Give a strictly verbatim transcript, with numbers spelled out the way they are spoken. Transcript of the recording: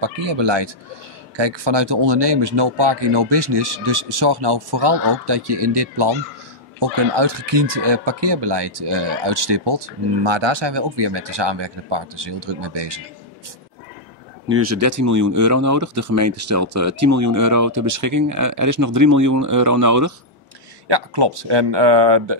Parkeerbeleid. Kijk, vanuit de ondernemers, no parking, no business. Dus zorg nou vooral ook dat je in dit plan ook een uitgekiend parkeerbeleid uitstippelt. Maar daar zijn we ook weer met de samenwerkende partners heel druk mee bezig. Nu is er dertien miljoen euro nodig. De gemeente stelt tien miljoen euro ter beschikking. Er is nog drie miljoen euro nodig. Ja, klopt. En uh,